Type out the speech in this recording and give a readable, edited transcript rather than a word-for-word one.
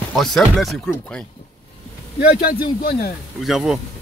Ɔsɛe Blessing kurom kwan. Yɛtwa nti nkɔ nyɛ. Abusuafoɔ.